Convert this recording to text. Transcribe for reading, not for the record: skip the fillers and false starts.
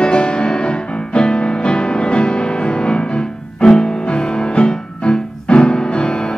(no speech)